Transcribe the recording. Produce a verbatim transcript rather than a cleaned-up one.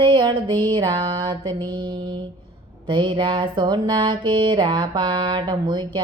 અડધી રાતની. ધૈરા સોના કેરા પાટ મૂક્યા.